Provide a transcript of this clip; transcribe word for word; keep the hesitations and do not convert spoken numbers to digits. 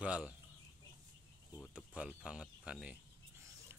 Tebal. Uh, tebal banget bane.